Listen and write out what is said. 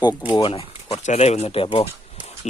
പോക്ക് പോവാണ്. കുറച്ച് നേരമായി വന്നിട്ട്. അപ്പോൾ.